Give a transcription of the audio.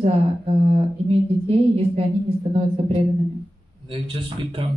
Иметь детей, если они не становятся преданными. They just become